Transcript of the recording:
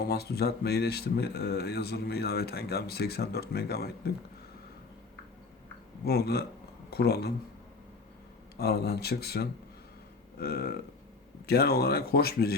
Performans düzeltme, iyileştirme yazılımı ilaveten gelmiş 84 MB'lık. Bunu da kuralım. Aradan çıksın. Genel olarak hoş bir